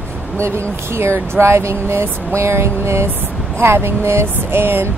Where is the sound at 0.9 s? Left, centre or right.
Right.